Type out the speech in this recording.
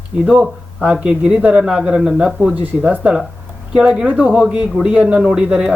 ಇದು ಆಕೆ ಗಿರಿಧರ ನಾಗರನನ್ನು ಪೂಜಿಸಿದ ಸ್ಥಳ. ಕೆಳಗಿಳಿದು ಹೋಗಿ ಗುಡಿಯನ್ನು ನೋಡಿದರೆ.